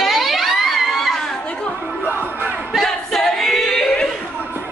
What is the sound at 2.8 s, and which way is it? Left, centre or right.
A capella, centre.